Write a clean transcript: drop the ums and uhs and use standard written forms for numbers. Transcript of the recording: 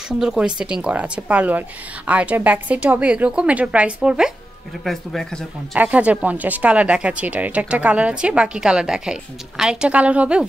সুন্দর করে সেটিং করা আছে পার্ল ওয়ার্ক। আর এটার ব্যাক সাইডটা হবে এরকম। এটার প্রাইস পড়বে, এটা প্রাইস পড়বে 1050। 1050। কালার দেখাচ্ছি এটার, এটা একটা কালার আছে, বাকি কালার দেখাই। আরেকটা কালার হবে।